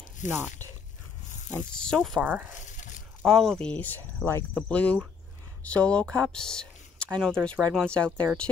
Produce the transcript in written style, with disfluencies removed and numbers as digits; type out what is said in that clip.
Not. And so far, all of these, like the blue Solo cups, I know there's red ones out there too.